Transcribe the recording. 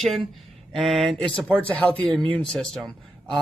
And it supports a healthy immune system.